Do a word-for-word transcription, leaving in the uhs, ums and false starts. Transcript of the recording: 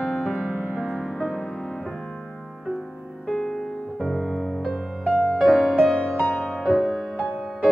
(no speech)